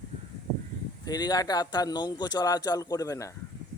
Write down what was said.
ফেরিঘাট অর্থাৎ নৌকো চলাচল করবে না।